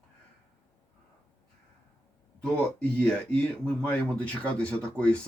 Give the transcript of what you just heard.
То є. І ми маємо дочекатися такої.